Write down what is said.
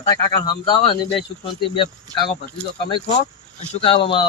તારા કાકાને સમજાવો અને બે સુખ શાંતિ બે કાકો ભત્રીજો કમાઈ ખો અને શું કામ.